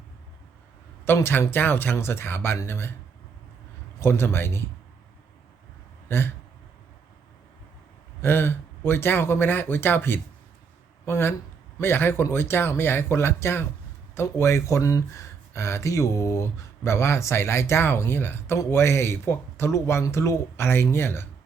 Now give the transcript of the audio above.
ต้องชังเจ้าชังสถาบันใช่ไหม คนสมัยนี้ นะ เอออวยเจ้าก็ไม่ได้อวยเจ้าผิด ว่างั้นไม่อยากให้คนอวยเจ้า ไม่อยากให้คนรักเจ้า ต้องอวยคน ที่อยู่แบบว่าใส่ร้ายเจ้าอย่างนี้เหรอต้องอวยให้พวกทะลุวังทะลุอะไรอย่างเงี้ยเหรอ?